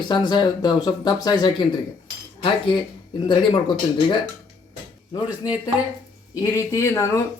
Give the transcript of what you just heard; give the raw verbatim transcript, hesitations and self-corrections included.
ಸಣ್ಣ ಸೈ ಸ್ವಲ್ಪ ದಪ್ಪ ಸೈಜ್ ಹಾಕೀನಿ ರೀ. ಈಗ ಹಾಕಿ ಇದನ್ನ ರೆಡಿ ಮಾಡ್ಕೊತೀನಿ ರೀ. ಈಗ ನೋಡಿ ಸ್ನೇಹಿತರೆ, ಈ ರೀತಿ ನಾನು.